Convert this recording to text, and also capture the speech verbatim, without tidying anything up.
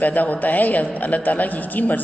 पैदा होता है या अल्लाह ताला ही की मर्ज़ी।